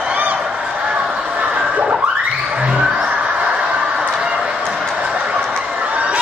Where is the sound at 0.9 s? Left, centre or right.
Right.